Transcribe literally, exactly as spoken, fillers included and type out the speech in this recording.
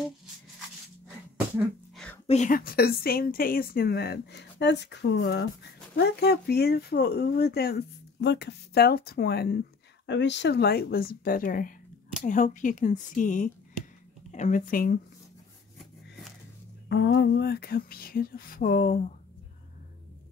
We have the same taste in that. That's cool. Look how beautiful. Ooh, that's, look, a felt one. I wish the light was better. I hope you can see everything. Oh, look how beautiful.